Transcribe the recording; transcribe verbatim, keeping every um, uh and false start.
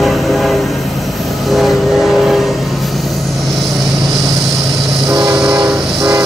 (no speech)